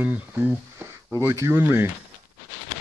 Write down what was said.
Who were like you and me.